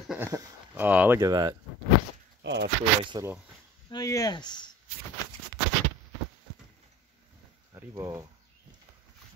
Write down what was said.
Oh, look at that. Oh, that's a nice little. Oh, yes. Haribo.